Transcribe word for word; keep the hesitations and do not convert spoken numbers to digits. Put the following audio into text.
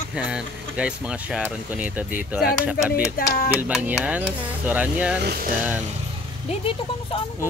Yan. Guys, mga Sharon Cuneta dito. At Sharon saka Bil Cuneta. Vilmanians, Soranians, yan. Di, dito ko na sa ano ko.